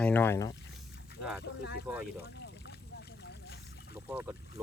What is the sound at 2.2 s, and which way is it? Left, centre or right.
Boat, left.